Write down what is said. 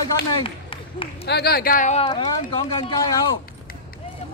革命，香港人加油啊！香港人加油！